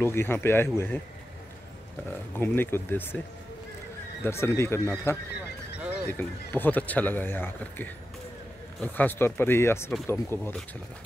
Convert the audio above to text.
लोग यहाँ पे आए हुए हैं घूमने के उद्देश्य से, दर्शन भी करना था, लेकिन बहुत अच्छा लगा यहाँ आकर के, और ख़ास तौर पर ये आश्रम तो हमको बहुत अच्छा लगा।